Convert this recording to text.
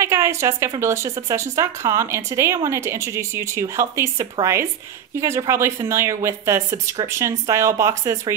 Hi guys, Jessica from deliciousobsessions.com, and today I wanted to introduce you to Healthy Surprise. You guys are probably familiar with the subscription style boxes where